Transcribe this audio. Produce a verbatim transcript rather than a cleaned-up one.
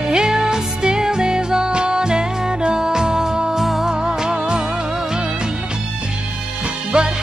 He'll still live on and on. But